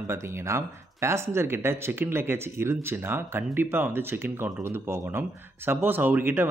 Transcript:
பார்த்தீங்கன்னா பேசஞ்சர் கிட்ட check in luggage இருந்துச்சுன்னா கண்டிப்பாக வந்து செக்இன் கவுண்டருக்கு வந்து போகணும். சப்போஸ் அவர்கிட்ட